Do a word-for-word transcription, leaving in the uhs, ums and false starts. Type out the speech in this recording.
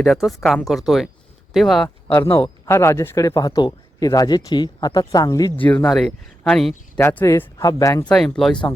फायद्याचंच काम करतोय. तेव्हा अर्णव हा राजेशकडे पाहतो की राजेशची आता चांगलीच जिरणार आहे आणि त्याच वेळेस हा बँकचा एम्प्लॉई सांगतो.